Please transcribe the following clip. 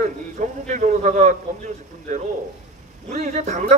이 정순길 변호사가 법리로 짚은 대로 우리는 이제 당장.